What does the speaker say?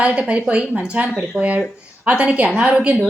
పాలిట పడిపోయి మంచాన పడిపోయాడు. అతనికి అనారోగ్యం.